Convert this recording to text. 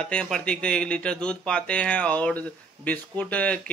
हैं प्रतीक तो 1 लीटर दूध पाते हैं और बिस्कुट।